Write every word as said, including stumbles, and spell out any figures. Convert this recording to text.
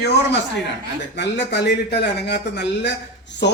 Pure മസ്ലിനാണ്. അതെ, നല്ല തലയിലിട്ടാൽ അനങ്ങാത്ത നല്ല.